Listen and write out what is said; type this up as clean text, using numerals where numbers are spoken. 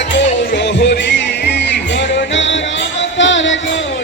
গৌর হরি। করুণার অবতার।